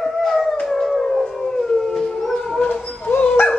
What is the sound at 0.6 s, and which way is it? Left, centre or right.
Howl, centre.